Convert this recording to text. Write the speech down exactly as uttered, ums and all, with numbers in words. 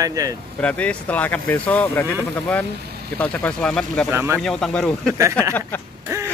Berarti setelah akad besok, berarti Hmm. teman-teman kita ucapkan selamat mendapatkan Selamat. Punya utang baru.